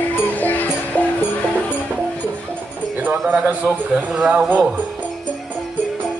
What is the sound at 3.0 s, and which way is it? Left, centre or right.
Bird, right.